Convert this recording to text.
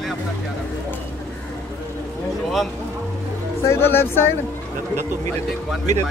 Sir, इधर left side. Dattu, मी देतो, मी देतो.